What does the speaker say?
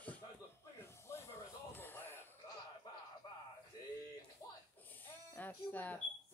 Has the biggest flavor in all the land. Bye, bye, bye. What? Asap.